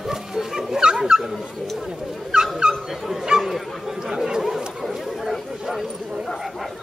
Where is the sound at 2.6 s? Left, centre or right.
Right.